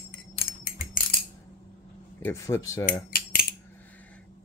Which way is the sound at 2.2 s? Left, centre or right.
Centre.